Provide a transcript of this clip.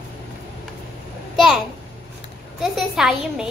Then, this is how you make.